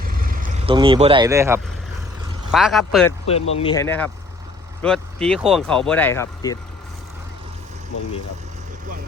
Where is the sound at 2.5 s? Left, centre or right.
Centre.